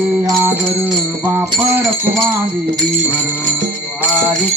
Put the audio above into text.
आगर बाप रखुमा देवीवर.